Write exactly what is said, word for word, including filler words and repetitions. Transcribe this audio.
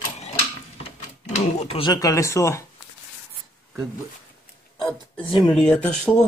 Ну вот, уже колесо как бы от земли отошло.